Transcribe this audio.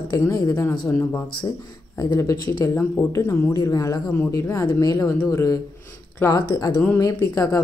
பார்த்தீங்கன்னா இதுதான் நான் சொன்ன பாக்ஸு. இதில் பெட்ஷீட் எல்லாம் போட்டு நான் மூடிடுவேன், அழகாக மூடிடுவேன். அது மேலே வந்து ஒரு கிளாத்து, அதுவுமே பீக்காக்காக.